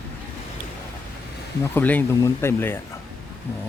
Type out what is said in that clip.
น้องคนไปเล่นตรงนู้นเต็มเลยอ่ะ โอ้